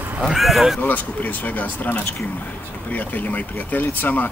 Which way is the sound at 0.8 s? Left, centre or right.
Left.